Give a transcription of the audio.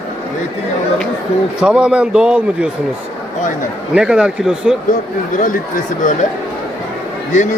Zeytinyağlarımız soğuk. Tamamen doğal mı diyorsunuz? Aynen. Ne kadar kilosu? 400 lira litresi böyle. Yeni.